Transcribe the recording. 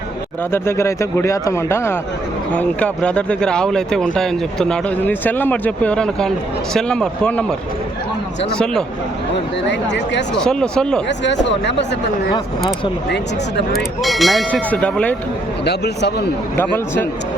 Brother దగ్గర అయితే గుడియాతం అంట. ఇంకా బ్రదర్ దగ్గర ఆవులు అయితే ఉంటాయని చెప్తున్నాడు. నీ సెల్ నెంబర్ చెప్పు ఎవరైనా కాండి. Cell number, phone number. సొల్లు సొల్లు సొల్లు. నెంబర్ చెప్పండి. సొల్లు. 9688. 9688. 77. Double.